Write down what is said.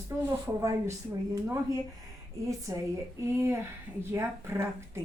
Стулу, ховаю свої ноги і це є. І я практично.